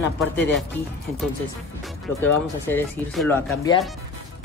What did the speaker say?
La parte de aquí, entonces lo que vamos a hacer es írselo a cambiar.